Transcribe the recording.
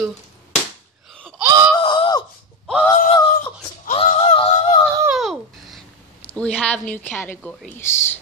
Oh! Oh! Oh! We have new categories.